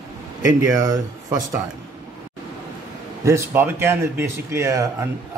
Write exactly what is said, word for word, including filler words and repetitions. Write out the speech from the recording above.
India first time. This Barbican is basically a, an,